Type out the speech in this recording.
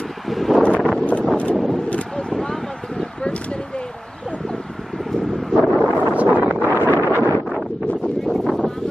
Those llamas are gonna burst any day now.